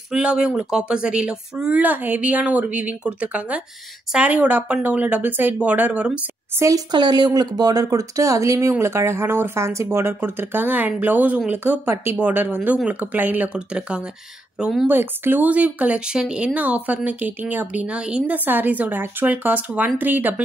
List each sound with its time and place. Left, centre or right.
0.1 s speech: centre
6.5 s speech: right
6.9 s speech: right
11.8 s speech: right; by 14.0 s centre
14.6 s speech: centre
14.9 s speech: right